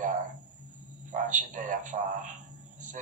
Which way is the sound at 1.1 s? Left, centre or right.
Right.